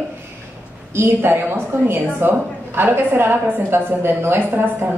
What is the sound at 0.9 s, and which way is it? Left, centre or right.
A woman's voice, right.